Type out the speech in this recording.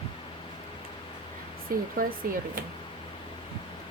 4ถ้วย4เหรียญ